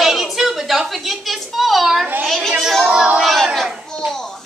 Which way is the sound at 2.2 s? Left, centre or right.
Centre.